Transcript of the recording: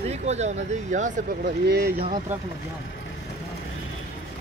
नजदीक हो जाओ, नजदीक, यहाँ से पकड़ो, ये यहाँ रख लो, यहाँ।